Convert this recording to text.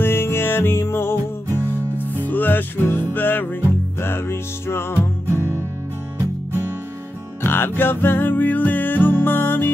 Anymore, but the flesh was very, very strong. I've got very little money.